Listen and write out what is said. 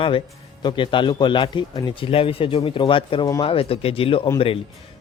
આવે તો કે તાલુકો લાઠી અને જિલ્લા વિશે જો મિત્રો વાત કરવામાં આવે તો કે જિલ્લો અમરેલી.